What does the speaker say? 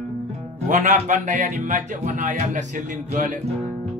Wonaa bannda yani majje, wonaa Yalla sellin doole.